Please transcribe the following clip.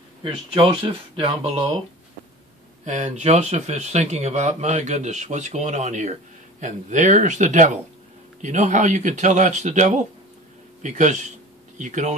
Here's Joseph down below. And Joseph is thinking about, my goodness, what's going on here? And there's the devil. Do you know how you can tell that's the devil? Because you can only